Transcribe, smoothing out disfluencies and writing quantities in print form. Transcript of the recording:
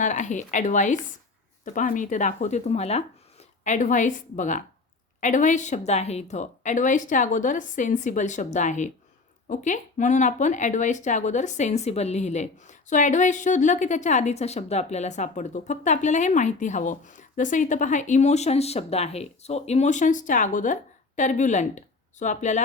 आहे ॲडवाईस. तर पहा, मी इथे दाखवते तुम्हाला ॲडव्हाईस. बघा, ॲडव्हाईस शब्द आहे इथं. ॲडवाईसच्या अगोदर सेन्सिबल शब्द आहे. ओके, म्हणून आपण ॲडवाईसच्या अगोदर सेन्सिबल लिहिलं आहे. सो ॲडवाईस शोधलं की त्याच्या आधीचा शब्द आपल्याला सापडतो. फक्त आपल्याला हे माहिती हवं. जसं इथं पहा, इमोशन्स शब्द आहे. सो इमोशन्सच्या अगोदर टर्ब्युलंट. सो आपल्याला.